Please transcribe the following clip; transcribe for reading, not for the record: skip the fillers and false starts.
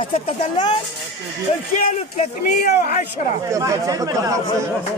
تدلل الكيلو 310.